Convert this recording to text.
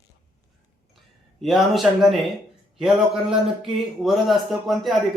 या अनुषंगाने या लोकांना नक्की वरद असतं कोणत्या अधिकारी?